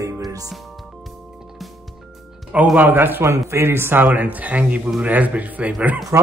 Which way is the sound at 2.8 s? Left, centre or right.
Right.